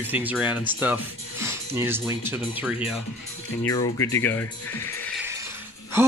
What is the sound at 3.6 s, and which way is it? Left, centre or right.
Speech, centre.